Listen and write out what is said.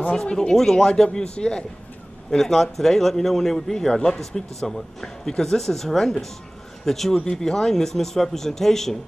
Hospital or the YWCA. And if not today, let me know when they would be here. I'd love to speak to someone because this is horrendous that you would be behind this misrepresentation.